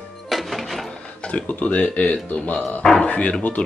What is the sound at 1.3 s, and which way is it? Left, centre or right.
Speech, left.